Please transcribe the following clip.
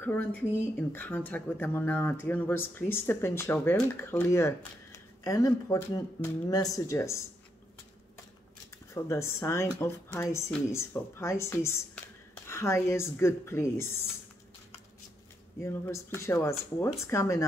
Currently in contact with them or not. Universe, please step in, show very clear and important messages for the sign of Pisces, for Pisces' highest good, please. Universe, please show us what's coming.